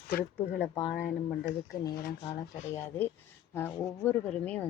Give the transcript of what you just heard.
திருப்புகழை பாராயணம் பண்ணுறதுக்கு நேரம் காலம் கிடையாது. ஒவ்வொருவருமே.